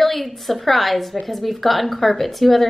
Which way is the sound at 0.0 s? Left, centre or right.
Centre.